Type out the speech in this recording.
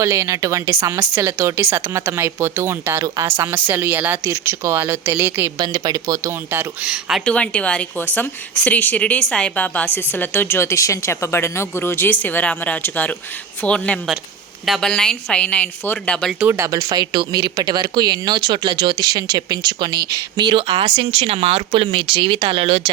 లేనటువంటి సమస్యలతోటి సతమతమైపోతూ ఉంటారు. ఆ సమస్యలు ఎలా తీర్చుకోవాలో తెలియక ఇబ్బంది పడిపోతూ ఉంటారు. అటువంటి వారి కోసం శ్రీ షిరిడి సాయిబాబా ఆశీస్సులతో జ్యోతిష్యం చెప్పబడును. గురూజీ శివరామరాజు గారు. Phone number 9959422552. మీరు ఇప్పటి వరకు ఎన్నో చోట్ల జ్యోతిష్యం చెప్పించుకొని మీరు ఆశించిన మార్పులు మీ జీవితాలలో.